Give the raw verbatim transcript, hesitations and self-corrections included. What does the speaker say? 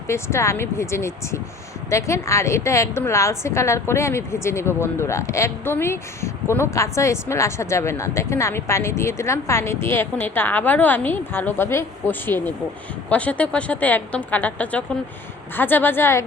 পেস্টটা আমি ভেজে নিচ্ছি। দেখেন, আর এটা একদম লালচে কালার করে আমি ভেজে নেব বন্ধুরা, একদমই কোনো কাঁচা স্মেল আসা যাবে না। দেখেন আমি পানি দিয়ে দিলাম, পানি দিয়ে এখন এটা আবারও আমি ভালোভাবে কষিয়ে নেব। কষাতে কষাতে একদম কালারটা যখন ভাজা ভাজা।